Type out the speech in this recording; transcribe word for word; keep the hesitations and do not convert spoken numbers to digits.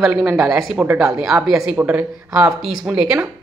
वाला नहीं मैंने डाला, ऐसी पाउडर डाल दें। आप भी ऐसे ही powder half teaspoon लेके ना।